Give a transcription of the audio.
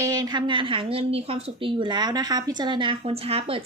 องทำงานหาเงินมีความสุขดีอยู่แล้วนะคะ พิจารณาคนช้าเปิด